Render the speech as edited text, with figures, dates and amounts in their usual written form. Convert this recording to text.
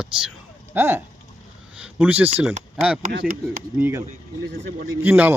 আচ্ছা। হ্যাঁ। পুলিশ এসেছিলেন? হ্যাঁ, পুলিশ এই তো নিয়ে গেল। কি নাম?